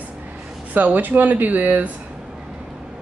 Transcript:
So what you want to do is